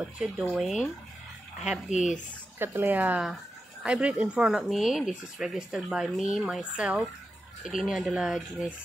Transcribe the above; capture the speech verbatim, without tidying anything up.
What you doing? I have this Cattleya hybrid in front of me. This is registered by me myself. Jadi ini adalah jenis.